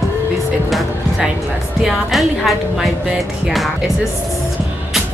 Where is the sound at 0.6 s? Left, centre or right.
Centre.